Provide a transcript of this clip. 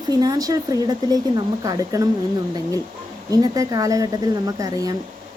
financial ഫ്രീഡത്തിലേക്ക് നമുക്ക് അടുക്കണം എന്നുണ്ടെങ്കിൽ ഇന്നത്തെ കാലഘട്ടത്തിൽ നമുക്കറിയാം,